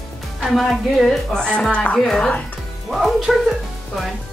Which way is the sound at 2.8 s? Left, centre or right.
Centre.